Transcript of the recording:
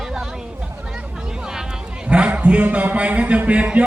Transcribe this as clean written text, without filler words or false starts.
ครับเที่ยวต่อไปก็จะเป็นยอด